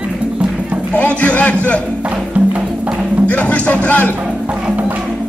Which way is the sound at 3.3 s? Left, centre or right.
Left.